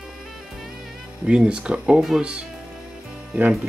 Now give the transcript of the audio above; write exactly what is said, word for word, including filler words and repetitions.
Вінницька область, Ямпіль.